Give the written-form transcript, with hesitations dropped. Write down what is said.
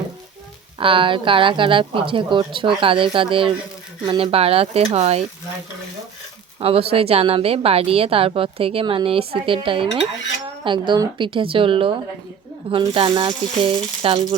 আর কারা কারা পিঠে করছো, কাদের কাদের মানে বাড়াতে হয় অবশ্যই জানাবে। বাড়িয়ে তারপর থেকে মানে এই শীতের টাইমে একদম পিঠে চললো, এখন টানা পিঠে চালগুলো।